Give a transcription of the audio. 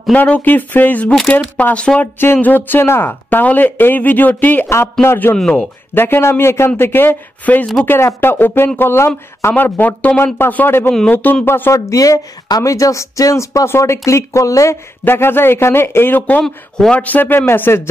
আপনারও কি ফেসবুকের পাসওয়ার্ড চেঞ্জ হচ্ছে না? তাহলে এই ভিডিওটি আপনার জন্য। দেখেন, আমি এখান থেকে ফেসবুকের অ্যাপটা ওপেন করলাম, আমার বর্তমান পাসওয়ার্ড এবং নতুন পাসওয়ার্ড দিয়ে আমি জাস্ট চেঞ্জ পাসওয়ার্ডে ক্লিক করলে দেখা যায় এখানে এইরকম হোয়াটসঅ্যাপে মেসেজ।